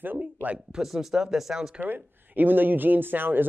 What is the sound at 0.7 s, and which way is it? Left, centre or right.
Speech, centre.